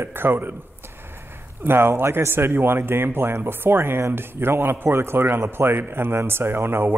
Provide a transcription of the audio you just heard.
Coated. Now, like I said, you want a game plan beforehand. You don't want to pour the collodion on the plate and then say, oh no,